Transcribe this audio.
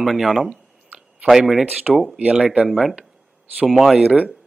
Gnanam, 5 minutes to enlightenment. சும்மா இரு.